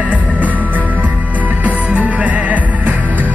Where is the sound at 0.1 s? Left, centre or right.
Right.